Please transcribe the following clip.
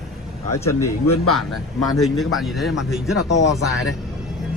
Đấy, trần nỉ nguyên bản này, màn hình đây các bạn nhìn thấy màn hình rất là to dài đây.